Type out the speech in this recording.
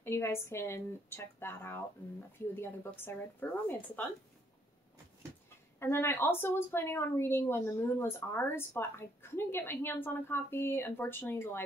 And you guys can check that out and a few of the other books I read for Romanceathon. And then I also was planning on reading When the Moon Was Ours, but I couldn't get my hands on a copy. Unfortunately, the